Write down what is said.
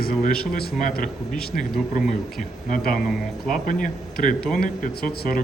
Залишилось в метрах кубічних до промивки. На даному клапані 3 тони 540.